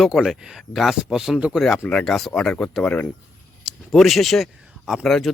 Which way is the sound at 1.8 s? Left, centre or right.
Centre.